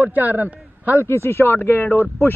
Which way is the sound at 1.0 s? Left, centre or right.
Left.